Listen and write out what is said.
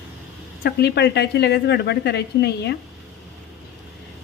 चकली पलटायची लगेच गडबड करायची नाही आहे.